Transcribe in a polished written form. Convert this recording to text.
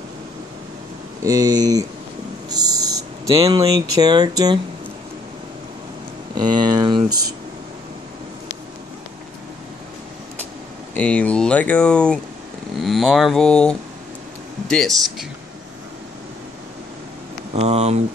A Stanley character and a Lego Marvel disc.